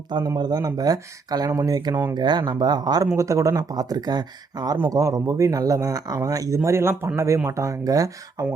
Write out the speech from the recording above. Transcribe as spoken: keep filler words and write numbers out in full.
தகுந்த மாதிரி தான் நம்ம கல்யாணம் பண்ணி வைக்கணுங்க. நம்ம ஆறுமுகத்தை கூட நான் பார்த்துருக்கேன். ஆறுமுகம் ரொம்பவே நல்லவன். அவன் இது மாதிரியெல்லாம் பண்ணவே மாட்டாங்க. அவங்க.